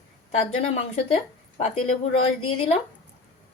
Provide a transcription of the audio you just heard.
তার জন্য মাংসতে পাতিলেবুর রস দিয়ে দিলাম।